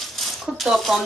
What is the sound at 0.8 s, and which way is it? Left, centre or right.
Speech, centre.